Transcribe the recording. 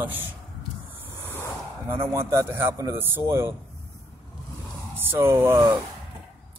And I don't want that to happen to the soil. So